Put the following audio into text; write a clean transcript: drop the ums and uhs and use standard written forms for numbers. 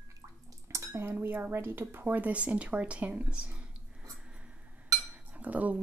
And we are ready to pour this into our tins. I've got a little